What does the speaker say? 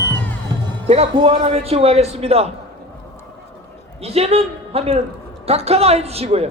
제가 구호 하나 외치고 가겠습니다. 이제는 하면 각하다 해주시고요.